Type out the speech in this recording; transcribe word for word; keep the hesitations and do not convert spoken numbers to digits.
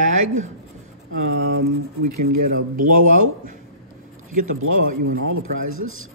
Um, we can get a blowout. If you get the blowout, you win all the prizes.